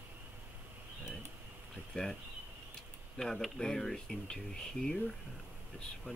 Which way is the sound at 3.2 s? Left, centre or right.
Centre.